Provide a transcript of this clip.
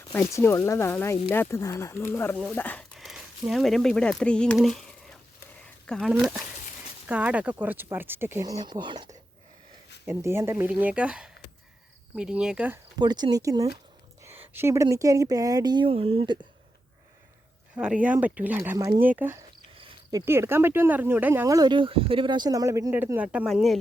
മരിച്ചിനി ഉള്ളതാണോ ഇല്ലാത്തതാണോ എന്നൊന്നും അറിഞ്ഞൂടാ. ഞാൻ വരുമ്പോൾ ഇവിടെ അത്ര ഈ ഇങ്ങനെ കാണുന്ന കാടൊക്കെ കുറച്ച് പറിച്ചിട്ടൊക്കെയാണ് ഞാൻ പോണത്. എന്ത് ചെയ്യാൻ, എന്താ മുരിങ്ങയൊക്കെ പൊടിച്ച് നിൽക്കുന്നു. പക്ഷേ ഇവിടെ നിൽക്കാൻ എനിക്ക് പേടിയും ഉണ്ട്, അറിയാൻ പറ്റൂല. മഞ്ഞയൊക്കെ വെട്ടിയെടുക്കാൻ പറ്റുമെന്ന് അറിഞ്ഞൂടാ. ഞങ്ങളൊരു പ്രാവശ്യം നമ്മളെ വീടിന്റെ അടുത്ത് നട്ട മഞ്ഞ.